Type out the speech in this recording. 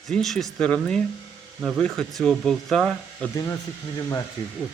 З іншої сторони на виход цього болта 11 мм.